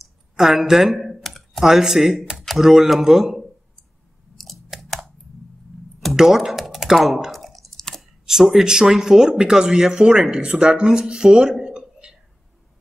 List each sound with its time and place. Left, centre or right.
0.4 s speech: centre
1.2 s computer keyboard: centre
1.6 s speech: centre
4.8 s a sound: centre
6.1 s typing: centre
7.0 s a sound: centre
8.3 s speech: centre